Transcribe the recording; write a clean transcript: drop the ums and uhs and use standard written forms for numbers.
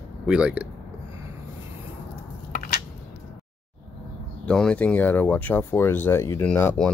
We like it. The only thing you gotta watch out for is that you do not want